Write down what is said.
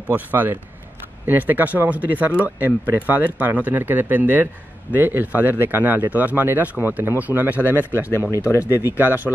post-fader. En este caso vamos a utilizarlo en prefader para no tener que depender del fader de canal. De todas maneras, como tenemos una mesa de mezclas de monitores dedicada